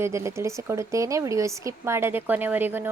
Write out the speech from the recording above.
ವಿಡಿಯೋದಲ್ಲಿ ತಿಳಿಸಿಕೊಡುತ್ತೇನೆ. Video skip ಮಾಡದೆ ಕೊನೆವರೆಗೂ.